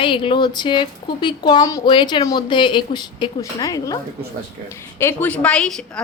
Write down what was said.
এগুলো হচ্ছে খুবই কম ওয়েটের মধ্যে, 21 না এগুলো? 21-22 ক্যারেট। 21-22।